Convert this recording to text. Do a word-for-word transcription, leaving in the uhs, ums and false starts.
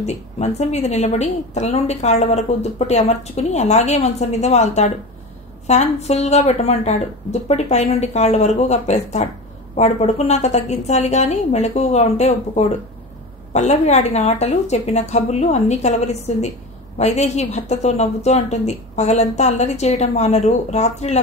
మంచం మీద నిలబడి తల నుండి కాళ్ల వరకు దుప్పటి అమర్చుకుని అలాగే మంచం మీద వాళ్తాడు. ఫ్యాన్ ఫుల్గా పెట్టమంటాడు. దుప్పటి పైనుండి కాళ్ల వరకు కప్పేస్తాడు. వాడు పడుకున్నాక తగ్గించాలి కానీ మెలకువగా ఉంటే ఒప్పుకోడు. పల్లవి ఆడిన ఆటలు, చెప్పిన కబుర్లు అన్నీ కలవరిస్తుంది. వైదేహి భర్తతో నవ్వుతూ అంటుంది, పగలంతా అల్లరి చేయటం మానరు, రాత్రిళ్ళ.